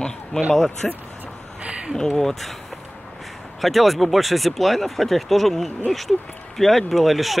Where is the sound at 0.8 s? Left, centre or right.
Centre.